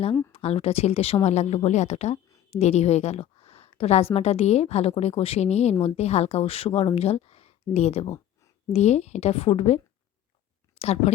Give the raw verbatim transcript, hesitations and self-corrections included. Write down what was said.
আলুটা ছিলতে সময় লাগলো বলে এতটা দেরি হয়ে গেল। তো রাজমাটা দিয়ে ভালো করে কষিয়ে নিয়ে এর মধ্যে হালকা উষ্ণ গরম জল দিয়ে দেবো, দিয়ে এটা ফুটবে। তারপরে।